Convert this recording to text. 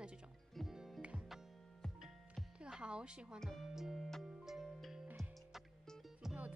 的这种，你看，这个好喜欢呢。哎，怎么会有？